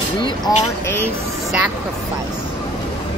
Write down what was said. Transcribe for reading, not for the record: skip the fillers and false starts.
We are a sacrifice.